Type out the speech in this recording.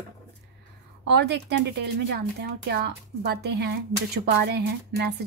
और देखते हैं, डिटेल में जानते हैं और क्या बातें हैं जो छुपा रहे हैं, मैसेज।